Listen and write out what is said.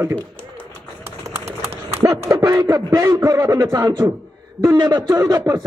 दिउँ। म तपाईँका ब्याङ्कहरूलाई भन्न चाहन्छु, दुनियाँमा 14%